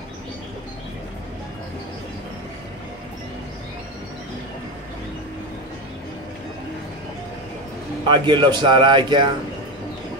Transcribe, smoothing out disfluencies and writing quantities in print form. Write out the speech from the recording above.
Αγγελοψαράκια.